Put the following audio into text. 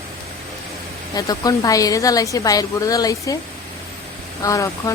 এতক্ষণ ভাইয়েরে জ্বালাইছে, ভাইয়ের বউরে জ্বালাইছে, আর এখন।